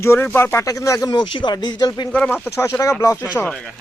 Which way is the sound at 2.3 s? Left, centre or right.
Left.